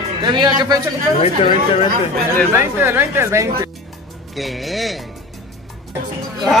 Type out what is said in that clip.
¿Qué día? ¿Qué fecha, compadre? 20, 20, 20. Del 20, del 20, del 20. ¿Qué?